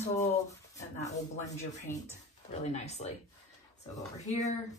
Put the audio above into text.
And that will blend your paint really nicely. So go over here.